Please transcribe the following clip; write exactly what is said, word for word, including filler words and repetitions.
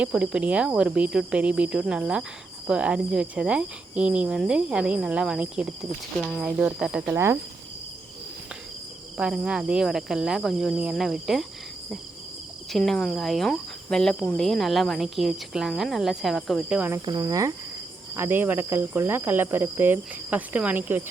பொடி பொடியாக ஒரு பீட்ரூட், பெரிய பீட்ரூட் நல்லா இப்போ அரிஞ்சு வச்சதை இனி வந்து அதையும் நல்லா வணக்கி எடுத்து வச்சுக்கலாங்க. இது ஒரு தட்டத்தில் பாருங்கள். அதே வடக்கல்ல கொஞ்சம் எண்ணெய் விட்டு சின்ன வெங்காயம் வெள்ளை பூண்டையும் நல்லா வணக்கி வச்சுக்கலாங்க. நல்லா செவக்க விட்டு வணக்கணுங்க. அதே வடக்கல்குள்ளே கடலப்பருப்பு ஃபஸ்ட்டு வணக்கி வச்சு.